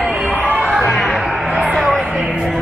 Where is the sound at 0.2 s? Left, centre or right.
Right.